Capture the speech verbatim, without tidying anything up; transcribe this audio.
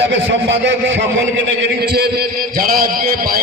সম্পাদক সকলকে ডেকে নিচ্ছেন যারা আজকে।